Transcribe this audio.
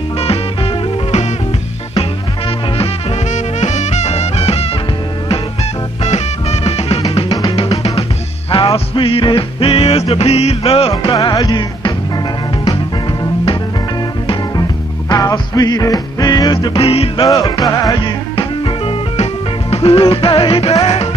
How sweet it is to be loved by you. How sweet it is to be loved by you. Ooh, baby.